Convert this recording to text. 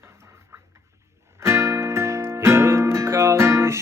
Yarım kalmış.